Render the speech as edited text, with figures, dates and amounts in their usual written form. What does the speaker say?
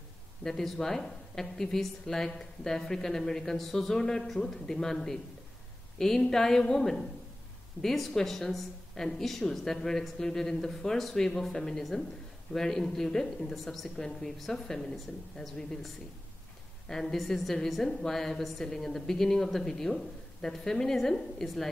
That is why activists like the African American Sojourner Truth demanded, "Ain't I a woman?" These questions and issues that were excluded in the first wave of feminism were included in the subsequent waves of feminism, as we will see. And this is the reason why I was telling in the beginning of the video that feminism is like